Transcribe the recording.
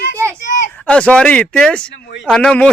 Sorry, Hitesh અને મોહિત.